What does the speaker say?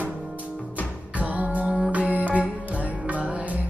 Come on, baby, light my